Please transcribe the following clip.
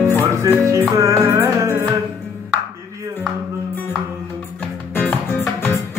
Farz et ki ben bir yalanım.